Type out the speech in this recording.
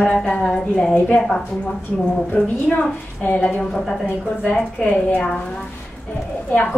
Di lei. Poi ha fatto un ottimo provino, l'abbiamo portata nel callback e ha